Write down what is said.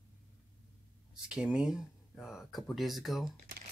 This came in a couple days ago.